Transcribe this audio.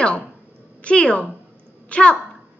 Peel, chop.